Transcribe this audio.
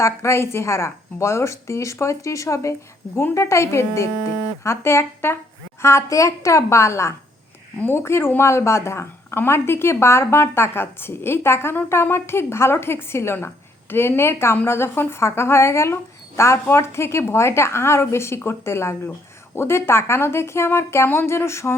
তাকরাই চেহারা, বয়স 30-35 হবে, গুন্ডা টাইপের দেখতে। হাতে একটা বালা, মুখে রুমাল বাঁধা, আমার দিকে বারবার তাকাচ্ছে। এই তাকানোটা আমার ঠিক ভালো ঠেকছিল না। ট্রেনের কামরা যখন ফাঁকা হয়ে গেল, তারপর থেকে ভয়টা আরও বেশি করতে লাগলো। ওদের তাকানো দেখে আমার কেমন যেন।